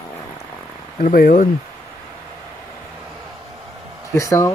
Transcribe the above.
Ano ba yun? Tigas lang ako.